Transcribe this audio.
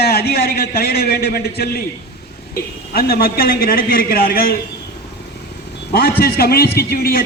அதிகாரிகள் தலையிட வேண்டும் என்று சொல்லி அந்த மக்கள் இங்கு நடத்தியிருக்கிறார்கள். மார்க்சிஸ்ட் கம்யூனிஸ்ட் கட்சியுடைய.